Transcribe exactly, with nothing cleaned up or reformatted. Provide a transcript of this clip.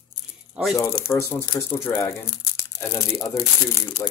Alright. So the first one's Crystal Dragon, and then the other two you like.